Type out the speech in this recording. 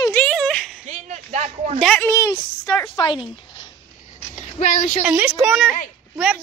Ding! Get in that corner. That means start fighting. In this corner, we have.